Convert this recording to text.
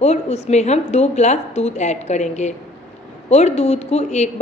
और उसमें हम 2 ग्लास दूध ऐड करेंगे और दूध को एक